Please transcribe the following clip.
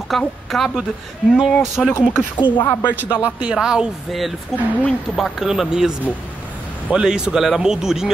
O carro cabe. Nossa, olha como que ficou o Abarth da lateral, velho. Ficou muito bacana mesmo. Olha isso, galera, a moldurinha.